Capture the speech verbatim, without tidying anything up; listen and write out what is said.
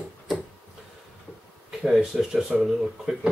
Okay, so let's just have a little quick look.